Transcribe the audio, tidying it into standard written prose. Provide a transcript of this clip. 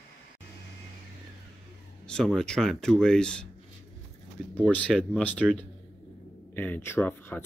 So I'm going to try them two ways, with Boar's Head mustard and Truff hot